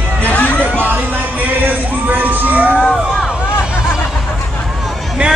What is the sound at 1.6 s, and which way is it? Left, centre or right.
Music, right.